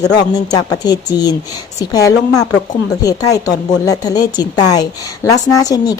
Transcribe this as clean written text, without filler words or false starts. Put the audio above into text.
ระลอกหนึ่งจากประเทศจีนสิแผ่ลงมาปกคลุมประเทศไทยตอนบนและทะเลจีนใต้ลักษณะเช่นนี้